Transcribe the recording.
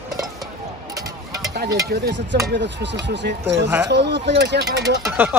大姐绝对是正规的厨师出身，对，炒肉丝要先发锅。